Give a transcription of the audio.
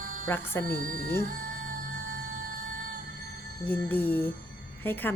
รักษมี ยินดีให้คำ